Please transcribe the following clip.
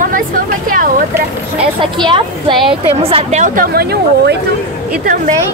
Uma mais fofa que a outra. Essa aqui é a Flare, temos até o tamanho 8 e também